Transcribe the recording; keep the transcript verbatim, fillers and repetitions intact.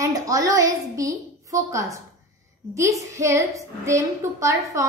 And always be focused. This helps them to perform.